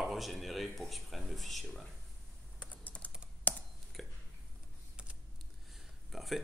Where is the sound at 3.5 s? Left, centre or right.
Left.